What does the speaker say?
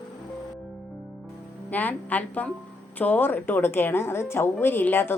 ഞാൻ അല്പം ചോറ് ഇട്ട് കൊടുക്കുകയാണ്. അത് ചവ്വരി ഇല്ലാത്തത്.